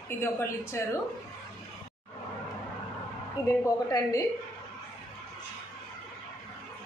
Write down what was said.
ఇది ఒకళ్ళు ఇచ్చారు. ఇది ఇంకొకటండి.